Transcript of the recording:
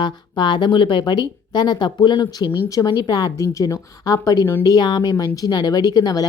పాదములపై పడి తన తప్పులను క్షమించమని ప్రార్థించెను. అప్పటి నుండి ఆమె మంచి నడవడిక.